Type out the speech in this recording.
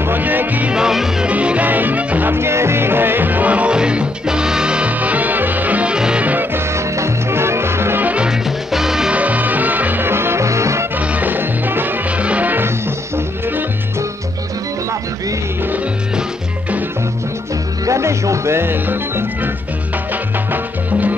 Bondye ki ban m Mireille, m ap gen Mireille mwen mouri. Ma fille, gade jan w bèl.